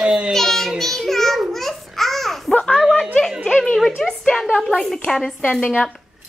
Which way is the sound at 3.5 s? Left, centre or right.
Centre.